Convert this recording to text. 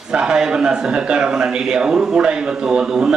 ಸಹಾಯವನ್ನ, ಸಹಕಾರವನ್ನ ನೀಡಿ ಅವರು ಕೂಡ ಇವತ್ತು ಒಂದು ಉನ್ನತ.